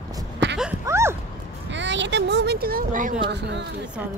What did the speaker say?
Oh! You have to move into the Okay, sorry.